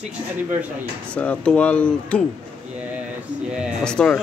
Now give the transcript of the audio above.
6th anniversary. Sa Tual 2. Yes. Pastor.